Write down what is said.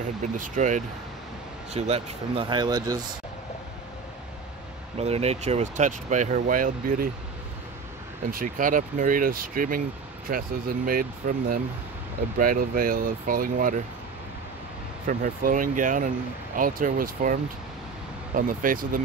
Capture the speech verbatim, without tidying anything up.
Had been destroyed, she leapt from the high ledges. Mother Nature was touched by her wild beauty, and she caught up Norita's streaming tresses and made from them a bridal veil of falling water. From her flowing gown an altar was formed on the face of the